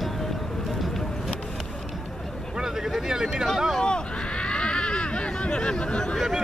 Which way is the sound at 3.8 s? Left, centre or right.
Left.